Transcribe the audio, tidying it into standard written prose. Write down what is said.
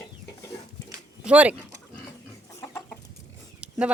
Жорик.